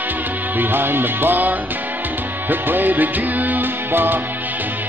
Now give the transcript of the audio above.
Behind the bar to play the jukebox.